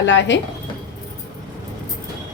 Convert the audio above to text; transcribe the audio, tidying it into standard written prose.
आहे.